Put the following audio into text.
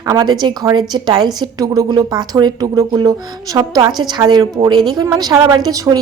আমাদের যে ঘরের যে টাইলসের টুকরোগুলো, পাথরের টুকরোগুলো সব তো আছে ছাদের উপর, এদিকে মানে সারা বাড়িতে ছড়িয়ে।